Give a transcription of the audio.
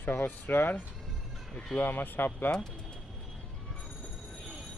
সহস্রার, এগুলো আমার শাপলা।